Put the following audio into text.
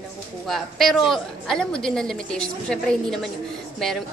Nakukuha. Pero alam mo din ang limitations mo. Siyempre, hindi naman yung meron.